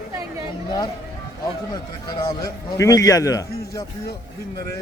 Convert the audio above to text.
Bunlar 6 metrekare abi. 1 milyar lira. 200 yapıyor, 1000 liraya.